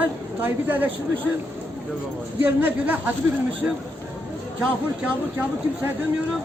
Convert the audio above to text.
Tayyip'i de eleştirmişim. Yerine göre haddimi bilmişim. Kafir, kafir, kafir kimseye demiyorum.